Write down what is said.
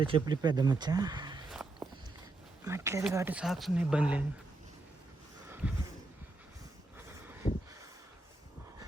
చెప్పులు పెద్ద మచ్చా మట్లేదు కాబట్టి సాక్స్ ఇబ్బంది లేదు.